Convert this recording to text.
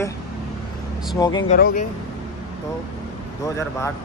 Smoking करोगे तो 2000 बाट।